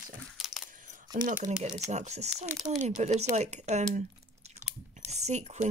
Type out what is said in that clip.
I'm not going to get this out because it's so tiny, but there's like sequin.